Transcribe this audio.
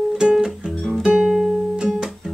(no speech)